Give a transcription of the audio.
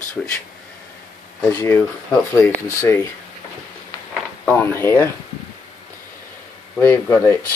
Which, as you hopefully you can see on here, we've got it.